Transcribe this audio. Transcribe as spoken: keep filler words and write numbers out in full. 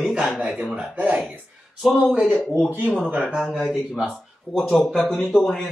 に考えてもらったらいいです。その上で大きいものから考えていきます。ここ直角二等辺。